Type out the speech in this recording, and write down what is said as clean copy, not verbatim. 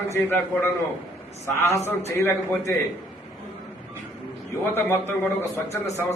చేయడానికి కూడాను సాహసం చేయలేకపోతే యువత మొత్తం కూడా ఒక స్వచ్ఛంద సంస్థ.